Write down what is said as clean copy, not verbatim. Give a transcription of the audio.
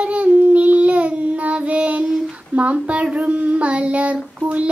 വരുന്നില്ലെന്നവൻ മാമ്പഴും മലർക്കുല.